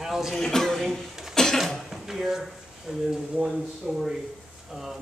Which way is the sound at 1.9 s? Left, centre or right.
Centre.